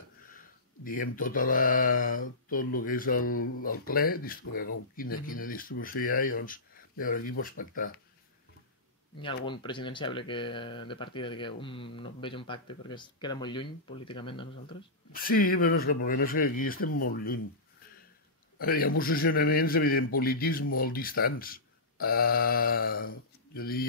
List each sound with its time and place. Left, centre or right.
0.8 s speech: left
9.2 s speech: centre
15.1 s speech: left
18.6 s speech: left